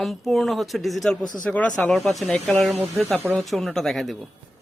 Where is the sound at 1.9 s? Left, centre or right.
Centre.